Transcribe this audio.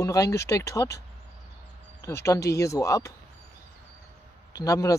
Reingesteckt hat. Da stand die hier so ab. Dann haben wir das.